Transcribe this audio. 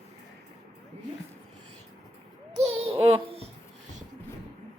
ഓ.